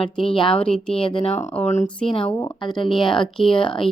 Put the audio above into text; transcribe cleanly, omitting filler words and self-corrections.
ಮಾಡ್ತೀನಿ, ಯಾವ ರೀತಿ ಅದನ್ನು ಒಣಗಿಸಿ ನಾವು ಅದರಲ್ಲಿ ಅಕ್ಕಿ.